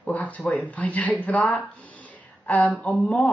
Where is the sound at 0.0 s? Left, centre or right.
Centre.